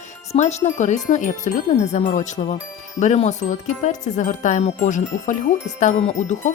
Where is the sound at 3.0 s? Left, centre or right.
Left.